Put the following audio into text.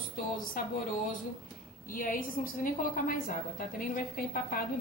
Gostoso, saboroso. E aí vocês não precisam nem colocar mais água, tá? Também não vai ficar empapado.